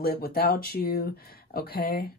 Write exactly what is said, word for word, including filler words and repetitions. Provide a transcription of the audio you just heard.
Live without you, okay?